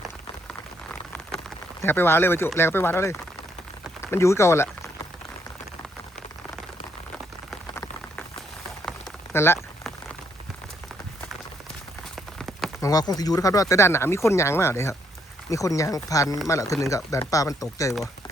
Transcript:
แหลกไปวาเลยวะจุแหลกไปวาเอาเลย มันอยู่คือเก่าละ นั่นละ หวังว่าคงสิอยู่นะครับว่าแต่ด้านหน้ามีคนยางมาเลยครับ มีคนยางผ่านมาแล้วทีหนึ่งครับด้านป้ามันตกใจวะ